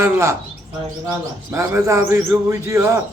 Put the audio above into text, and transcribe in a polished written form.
Saygılarla. Saygılarla. Mehmet abi bu video.